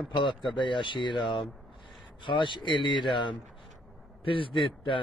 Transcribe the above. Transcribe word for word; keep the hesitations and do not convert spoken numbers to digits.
Palatkada yaşayıram. Xahiş eləyirəm prezidentdən.